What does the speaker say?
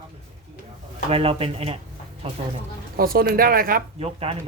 Van เราเป็นไอเนี่ยถอด soul หนึ่ง ถอด soul หนึ่งได้อะไรครับ ยกการ์ดหนึ่ง